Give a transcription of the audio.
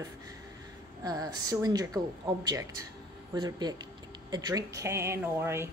of cylindrical object, whether it be a drink can or a